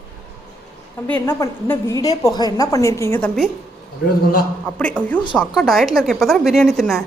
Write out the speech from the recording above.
தம்பி என்ன வீடே போக என்ன பண்ணியிருக்கீங்க தம்பி? அப்படி ஐயோ அக்கா டயட்டில் இருக்கேன், இப்போ தானே பிரியாணி தின்னேன்.